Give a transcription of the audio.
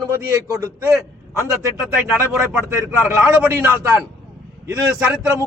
அனுமதியை கொடுத்து அந்த திட்டத்தை நடைமுறைப்படுத்த இருக்கிறார்கள். ஆனபடியினால் தான் இது சரித்திர.